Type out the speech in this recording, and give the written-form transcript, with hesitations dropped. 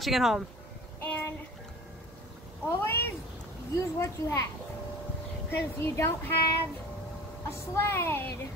Watching at home. And always use what you have. Because if you don't have a sled.